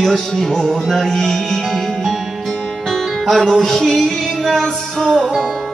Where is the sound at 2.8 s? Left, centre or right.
Centre.